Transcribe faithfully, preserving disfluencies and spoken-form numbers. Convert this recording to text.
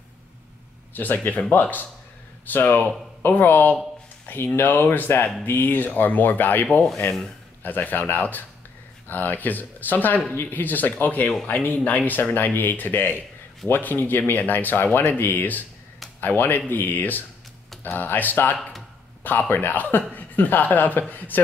Just like different books. So overall, he knows that these are more valuable, and as I found out, because uh, sometimes he's just like, okay, well, I need ninety-seven, ninety-eight today. What can you give me at nine? So I wanted these. I wanted these. Uh, I stock Pauper now. So.